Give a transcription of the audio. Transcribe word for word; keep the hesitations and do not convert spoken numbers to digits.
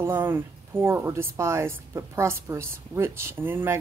Alone, poor or despised, but prosperous, rich, and in.